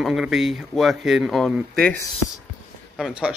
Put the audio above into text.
I'm going to be working on this. I haven't touched